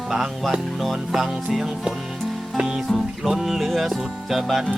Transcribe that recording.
บางวันนอนฟังเสียงฝน มีสุขล้นเหลือสุดจะบรร